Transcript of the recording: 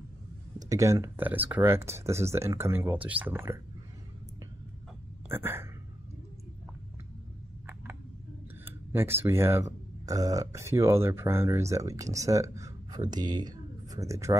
Again, that is correct. This is the incoming voltage to the motor. Next, we have a few other parameters that we can set for the drive.